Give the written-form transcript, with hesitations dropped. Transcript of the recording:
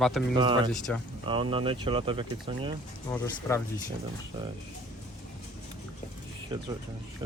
Watem minus 20. A on na necie lata w jakiej cenie? Możesz sprawdzić. 7, 6. 7,